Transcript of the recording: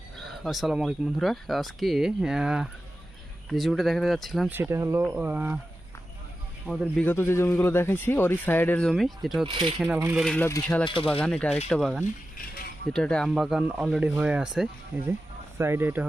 আসসালামু আলাইকুম বন্ধুরা, আজকে যে জমিটা দেখাতে যাচ্ছিলাম সেটা হলো আমাদের বিগত যে জমিগুলো দেখাইছি ওরই সাইডের জমি, যেটা হচ্ছে এখানে আলহামদুলিল্লাহ বিশাল একটা বাগান। এটা আরেকটা বাগান, যেটা একটা আম বাগান অলরেডি হয়ে আছে। এই যে সাইডে এটা।